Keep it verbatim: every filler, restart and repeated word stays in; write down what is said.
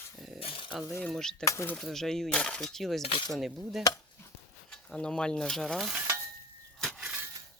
Але, може, такого врожаю, як хотілося б, то не буде. Аномальна жара.